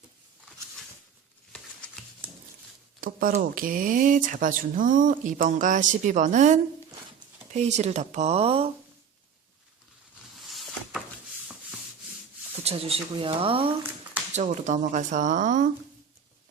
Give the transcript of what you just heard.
똑바로 오게 잡아준 후 2번과 12번은 페이지를 덮어 붙여주시고요. 이쪽으로 넘어가서.